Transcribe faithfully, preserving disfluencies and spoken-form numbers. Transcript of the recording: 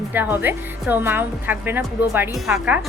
হবে। তো মাও থাকবে না, পুরো বাড়ি ফাঁকা।